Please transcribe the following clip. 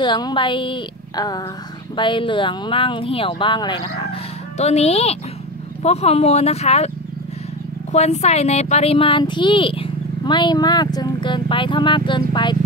ลืองใบเหลืองมั่งเหี่ยวบ้างอะไรนะคะ ตัวนี้ พวกฮอร์โมนนะคะ ควรใส่ในปริมาณที่ไม่มากจนเกินไปถ้ามากเกินไป